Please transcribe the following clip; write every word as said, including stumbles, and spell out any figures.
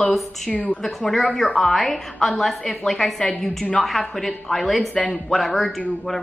Close to the corner of your eye, unless if, like I said, you do not have hooded eyelids, then whatever, do whatever.